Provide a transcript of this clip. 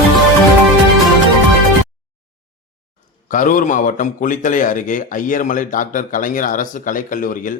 கரூர் மாவட்டம் குளித்தலை அருகே ஐயர்மலை டாக்டர் கலைஞர் அரசு கலைக்கல்லூரியில்.